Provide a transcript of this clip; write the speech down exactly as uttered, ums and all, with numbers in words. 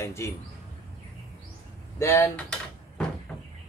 Engine. Then,